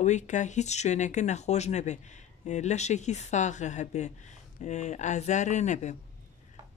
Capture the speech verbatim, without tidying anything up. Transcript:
ئەوەی کە هیچ شوێنێکە نەخۆش نەبێ، لەشێکی ساغ هەبێ، ئازارێ نەبێ.